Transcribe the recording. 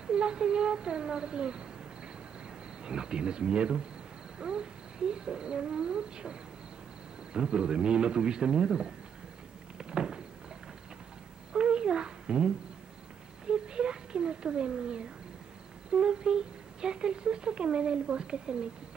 La señora Thenardier. ¿Y no tienes miedo? Oh, sí, señor, mucho. Bueno, pero de mí no tuviste miedo. Oiga. ¿Mm? De veras que no tuve miedo. Lo vi y hasta el susto que me da el bosque se me quitó.